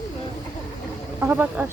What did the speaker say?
Aha bak.